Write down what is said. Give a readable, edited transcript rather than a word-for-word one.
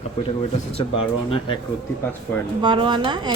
আপু, এটা ওয়েট হচ্ছে 12 আনা 1 রত্তি 5 পয়েন্ট। 12 আনা।